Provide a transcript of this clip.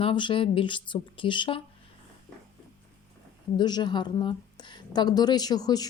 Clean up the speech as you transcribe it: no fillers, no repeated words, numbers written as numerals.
Вона вже більш цупкіша, дуже гарна. Так, до речі, хочу.